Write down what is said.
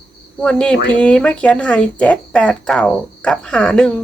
งวดนี้ผีมาเขียนให้789กับ51